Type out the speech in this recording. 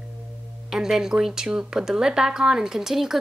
And then going to put the lid back on and continue cooking.